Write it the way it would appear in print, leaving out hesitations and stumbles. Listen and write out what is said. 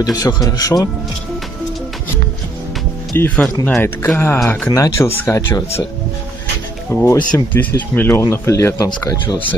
Вроде все хорошо. И Fortnite как начал скачиваться. 8 тысяч миллионов лет он скачивался.